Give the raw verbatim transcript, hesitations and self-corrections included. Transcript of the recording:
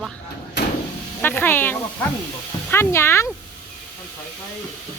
ตะแคง เขาว่าพันบ่ พันหยัง พันสายไฟ